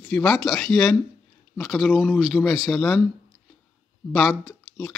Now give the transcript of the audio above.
في بعض الأحيان نقدروا نوجدوا مثلا بعض.